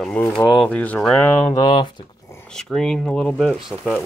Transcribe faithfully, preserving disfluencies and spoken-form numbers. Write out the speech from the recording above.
Move all these around off the screen a little bit so that